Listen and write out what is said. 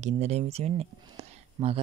ගින්දරේ විසි වෙන්නේ. මග.